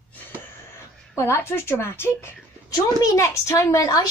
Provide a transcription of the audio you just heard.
Well, that was dramatic. Join me next time when I